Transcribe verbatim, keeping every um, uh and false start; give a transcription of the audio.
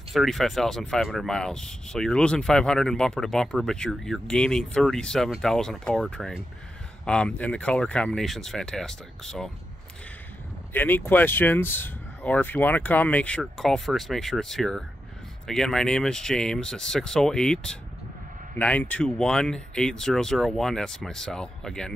thirty-five thousand five hundred miles. So you're losing five hundred in bumper to bumper, but you're, you're gaining thirty-seven thousand of powertrain. Um, and the color combination's fantastic. So any questions, or if you wanna come, make sure, call first, make sure it's here. Again, my name is James. It's six oh eight, nine two one, eight zero zero one. That's my cell. Again.